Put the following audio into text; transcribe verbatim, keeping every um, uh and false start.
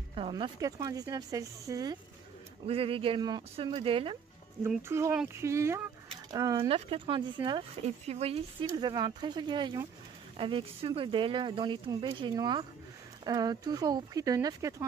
Alors neuf quatre-vingt-dix-neuf celle-ci. Vous avez également ce modèle, donc toujours en cuir, euh, neuf quatre-vingt-dix-neuf. Et puis vous voyez ici, vous avez un très joli rayon avec ce modèle dans les tons beige et noir, euh, toujours au prix de neuf quatre-vingt-dix-neuf.